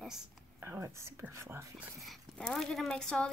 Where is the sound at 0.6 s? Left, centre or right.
Right.